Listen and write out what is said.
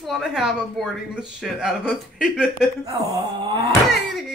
Want to have aborting the shit out of a fetus. Oh.